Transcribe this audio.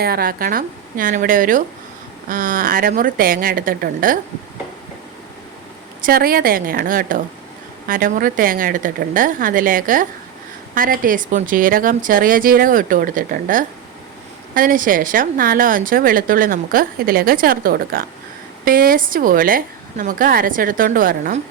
തയ്യാറാക്കണം. ഞാനിവിടെ ഒരു അരമുറി തേങ്ങ എടുത്തിട്ടുണ്ട്. ചെറിയ തേങ്ങയാണ് കേട്ടോ. അരമുറി തേങ്ങ എടുത്തിട്ടുണ്ട്. അതിലേക്ക് അര ടീസ്പൂൺ ജീരകം, ചെറിയ ജീരകം ഇട്ട് കൊടുത്തിട്ടുണ്ട്. അതിനുശേഷം 4-5 വെളുത്തുള്ളി നമുക്ക് ഇതിലേക്ക് ചേർത്ത് കൊടുക്കാം. പേസ്റ്റ് പോലെ നമുക്ക് അരച്ചെടുത്തോണ്ട് വരണം.